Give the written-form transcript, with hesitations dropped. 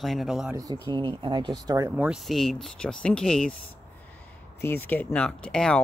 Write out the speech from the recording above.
Planted a lot of zucchini, and I just started more seeds just in case these get knocked out.